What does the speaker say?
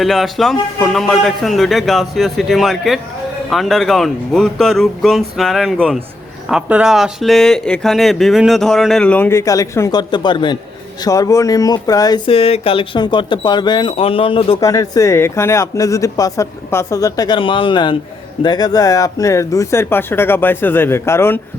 চলে আসলাম। Phone number দেখছেন দুইটা, Gausia city market, underground, Bhulta, Rupganj, Narayanganj. আপনারা আসলে এখানে বিভিন্ন ধরনের লুঙ্গি কালেকশন করতে পারবেন, সর্বনিম্ন প্রাইসে কালেকশন করতে পারবেন অন্য অন্য দোকানের চেয়ে। এখানে আপনি যদি 5,000 টাকার মাল নেন, দেখা যায় আপনার 200-400-500 টাকা বাইসে যাবে, কারণ।